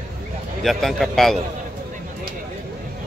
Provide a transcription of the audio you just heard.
Ya están capados.